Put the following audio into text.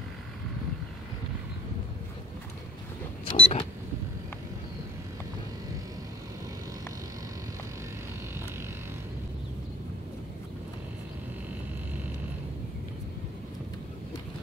Chong ka.